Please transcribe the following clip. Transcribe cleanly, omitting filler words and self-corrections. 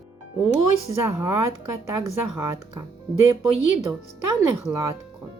Ось загадка так загадка. Де поїду, стане гладко.